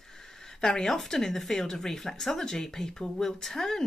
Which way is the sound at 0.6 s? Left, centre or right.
Centre.